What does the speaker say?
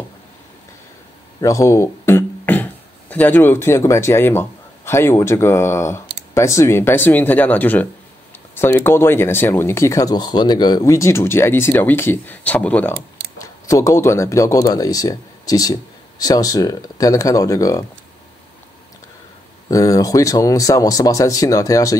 然后他家就是推荐购买 GIA 嘛，还有这个百思云，百思云他家呢就是相当于高端一点的线路，你可以看作和那个微机主机 IDC.wiki 差不多的啊，做高端的比较高端的一些机器，像是大家能看到这个，回程3网4837呢，他家是。